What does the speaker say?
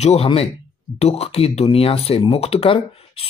जो हमें दुख की दुनिया से मुक्त कर।